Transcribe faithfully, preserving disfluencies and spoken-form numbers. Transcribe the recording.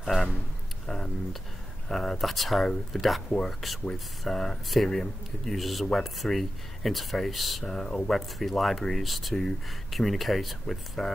Um, and uh, that's how the dApp works with uh, Ethereum. It uses a Web three interface uh, or Web three libraries to communicate with uh,